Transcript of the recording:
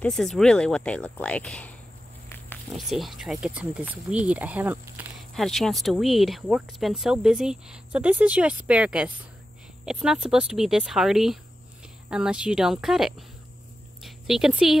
This is really what they look like. Let me see, try to get some of this weed. I haven't had a chance to weed. Work's been so busy. So this is your asparagus. It's not supposed to be this hardy unless you don't cut it. So you can see.